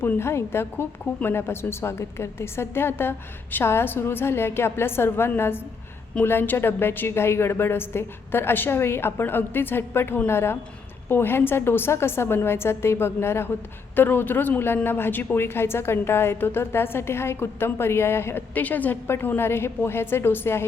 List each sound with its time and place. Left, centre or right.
0.0 s a woman's voice: left